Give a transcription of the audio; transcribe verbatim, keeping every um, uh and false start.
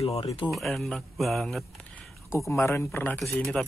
Lor itu enak banget. Aku kemarin pernah kesini tapi